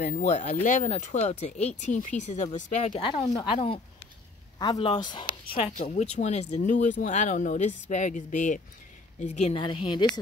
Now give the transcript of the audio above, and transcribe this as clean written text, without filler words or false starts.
What, 11 or 12 to 18 pieces of asparagus. I don't know. I've lost track of which one is the newest one. I don't know. This asparagus bed is getting out of hand. This